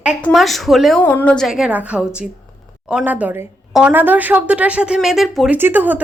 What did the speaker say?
এক মাস হলেও অন্য জায়গায় রাখা উচিত। অনাদরে। অনাদর শব্দটার সাথে মেয়েদের পরিচিত হতে।